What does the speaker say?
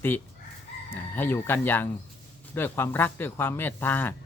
ติ ให้อยู่กันอย่าง ด้วยความรักด้วยความเมตตา